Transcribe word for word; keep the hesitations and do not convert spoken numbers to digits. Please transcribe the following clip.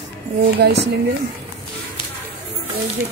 वो गाइस लेंगे।